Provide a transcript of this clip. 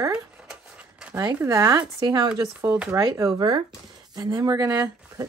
Like that. See how it just folds right over? And then we're gonna put